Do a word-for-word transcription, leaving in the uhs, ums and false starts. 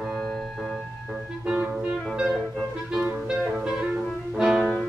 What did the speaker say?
(no speech)